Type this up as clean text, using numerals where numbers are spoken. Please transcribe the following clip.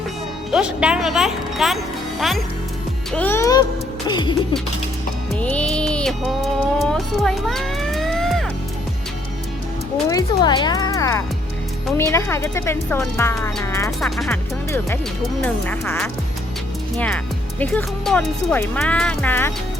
อุ๊ยดันเลยไปดัน ดัน อึ๊บ นี่โห สวยมาก อุ้ยสวยอะ่ะ ตรงนี้นะคะก็จะเป็นโซนบาร์นะ สั่งอาหารเครื่องดื่มได้ถึงทุ่มหนึ่งนะคะ เนี่ย นี่คือข้างบนสวยมากนะ